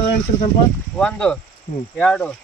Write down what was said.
ಸ್ವಲ್ಪ. 1 2.